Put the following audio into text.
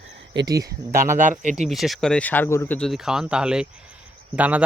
এটি দানাদার, এটি বিশেষ করে ষাঁড় গরুকে যদি খাওয়ান তাহলে দানাদার।